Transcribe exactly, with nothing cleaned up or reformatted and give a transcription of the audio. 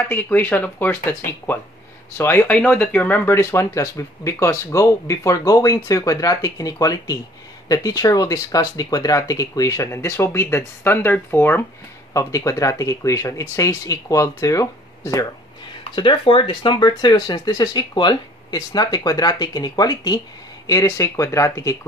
Equation, of course, that's equal. So I, I know that you remember this one, class, because go before going to quadratic inequality, the teacher will discuss the quadratic equation, and this will be the standard form of the quadratic equation. It says equal to zero. So therefore, this number two, since this is equal, it's not a quadratic inequality, it is a quadratic equation.